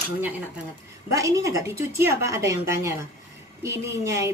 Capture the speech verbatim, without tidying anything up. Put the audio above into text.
Baunya enak banget. Mbak, ininya nggak dicuci apa? Ada yang tanya lah. Ininya.